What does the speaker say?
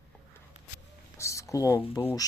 Скло БУ.